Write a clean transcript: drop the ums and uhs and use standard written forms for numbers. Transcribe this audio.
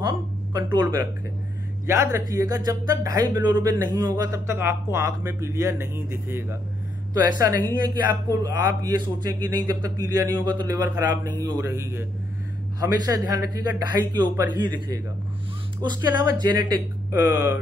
हम कंट्रोल में रखें। याद रखिएगा, जब तक 2.5 बिलीरुबिन नहीं होगा तब तक आपको आंख में पीलिया नहीं दिखेगा। तो ऐसा नहीं है कि आपको आप ये सोचें कि नहीं जब तक पीलिया नहीं होगा तो लिवर खराब नहीं हो रही है। हमेशा ध्यान रखिएगा 2.5 के ऊपर ही दिखेगा। उसके अलावा जेनेटिक।